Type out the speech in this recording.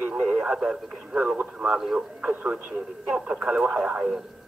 Ee hadda argagixisada lagu tilmaamayo ka soo jeeday, inta kale waxay ahaayeen.